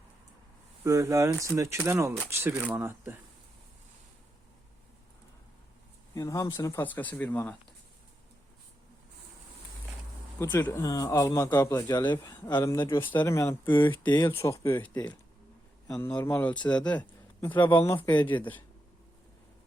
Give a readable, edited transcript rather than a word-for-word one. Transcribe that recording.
Böyüklərin içində 2 dənə olur, ikisi 1 manatdır. Yəni hamısının paçkası 1 manatdır. Bu cür alma qabla gəlib. Əlimdə göstərim, yəni böyük deyil, çox böyük deyil. Yəni normal ölçüdədir. Mikrovolnovkaya gedir.